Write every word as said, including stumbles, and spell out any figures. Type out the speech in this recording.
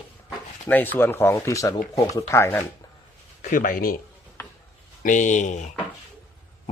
ในส่วนของที่สรุปโค้งสุดท้ายนั่น คือใบนี้ นี่